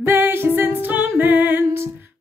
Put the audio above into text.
Welches Instrument?